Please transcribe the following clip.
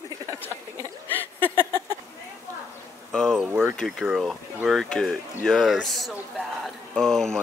I'm dropping it. Oh, work it, girl. Work it. Yes. So bad. Oh my.